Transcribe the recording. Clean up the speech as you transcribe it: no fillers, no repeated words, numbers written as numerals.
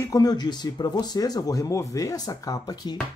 E como eu disse para vocês, eu vou remover essa capa aqui.